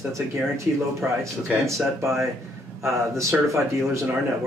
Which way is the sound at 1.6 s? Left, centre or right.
Right.